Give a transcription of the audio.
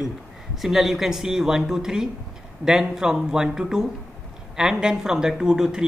Similarly, you can see 1 to 3, then from 1 to 2, and then from the 2 to 3.